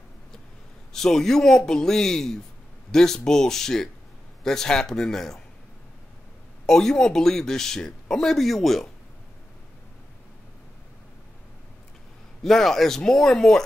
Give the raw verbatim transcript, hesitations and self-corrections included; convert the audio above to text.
So you won't believe this bullshit that's happening now. Oh, you won't believe this shit. Or maybe you will. Now, as more and more